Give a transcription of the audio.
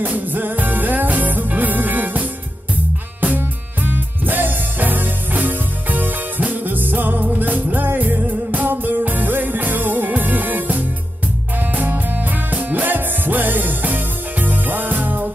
And dance the blues. Let's dance to the song they're playing on the radio. Let's sway while